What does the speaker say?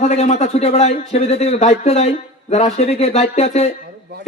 থেকে মাথা ছুটে বেড়ায়, সেবীদের দায়িত্ব দেয়, যারা সেবিকের দায়িত্বে আছে।